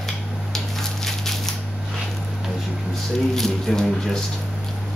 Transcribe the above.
As you can see, me doing just